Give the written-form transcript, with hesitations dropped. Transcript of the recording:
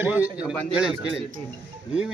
ಕೇಳಿ ಕೇಳಿ ನೀವು.